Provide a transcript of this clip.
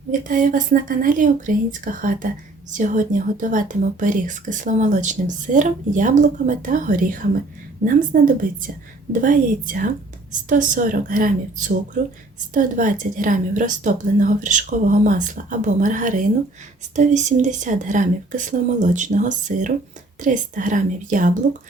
Вітаю вас на каналі Українська хата. Сьогодні готуватиму пиріг з кисломолочним сиром, яблуками та горіхами. Нам знадобиться 2 яйця, 140 г цукру, 120 г розтопленого вершкового масла або маргарину, 180 г кисломолочного сиру, 300 г яблук,